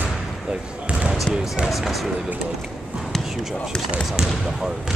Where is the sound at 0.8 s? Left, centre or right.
Right.